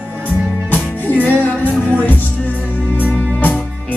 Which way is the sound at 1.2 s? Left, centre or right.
Left.